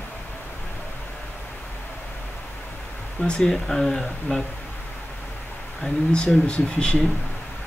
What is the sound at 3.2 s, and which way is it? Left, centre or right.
Speech, centre.